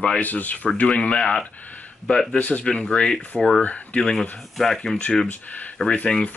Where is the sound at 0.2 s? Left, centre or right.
Left.